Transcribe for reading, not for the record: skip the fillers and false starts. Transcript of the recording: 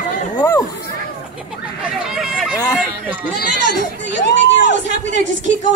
Woo! No, you can make it almost halfway there. Just keep going.